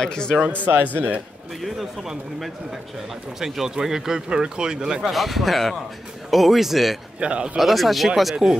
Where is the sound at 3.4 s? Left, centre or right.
Centre.